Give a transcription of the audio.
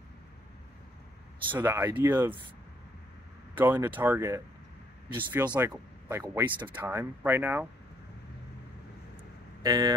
So the idea of going to Target just feels like a waste of time right now. And